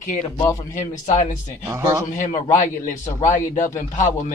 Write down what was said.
Kid, a bar from him is silencing. Verse from him a riot lips, a riot of empowerment.